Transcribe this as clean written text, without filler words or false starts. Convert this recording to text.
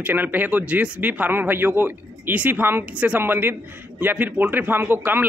Channel पे है। तो जिस भी फार्मर भाइयों को इसी फार्म से संबंधित या फिर पोल्ट्री फार्म को कम।